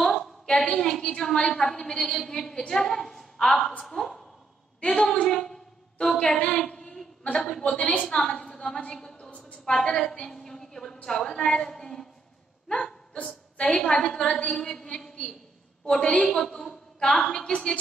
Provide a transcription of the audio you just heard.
कहती हैं कि जो हमारी भाभी ने मेरे लिए भेंट भेजा है आप उसको दे दो मुझे। तो कहते हैं कि मतलब कुछ बोलते नहीं सुदामा जी, सुदामा जी को तो उसको छुपाते रहते हैं क्योंकि केवल चावल लाए रहते हैं ना। तो सही भाभी द्वारा दी हुई भेंट की पोटली को तुम कांख में किस लिए?